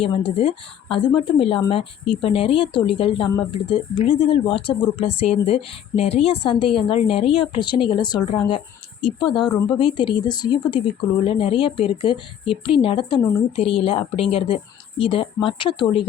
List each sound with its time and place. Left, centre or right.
0.0 s a woman's voice: left